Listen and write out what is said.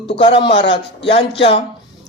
तुकाराम महाराज यांच्या.